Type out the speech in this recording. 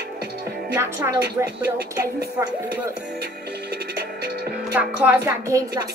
Not trying to rep, but okay, you front the look. Got cars, got games, got